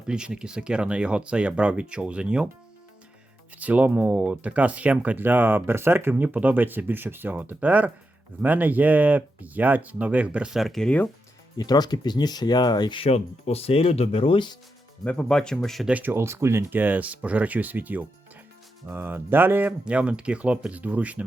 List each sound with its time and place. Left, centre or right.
0.1 s speech: centre
3.6 s speech: centre
11.5 s speech: centre
15.0 s speech: centre